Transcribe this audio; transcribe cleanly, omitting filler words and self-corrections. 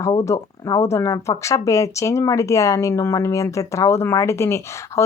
ಹೌದು ಹೌದು, ನಾನು ಪಕ್ಷ ಚೇಂಜ್ ಮಾಡಿದ್ಯಾ ನೀನು ಮನ್ವಿ ಅಂತ ಹೇಳ್ತಾರೆ. ಹೌದು ಮಾಡಿದ್ದೀನಿ. ಹೌದು.